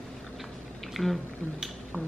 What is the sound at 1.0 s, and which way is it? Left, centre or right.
Speech, left.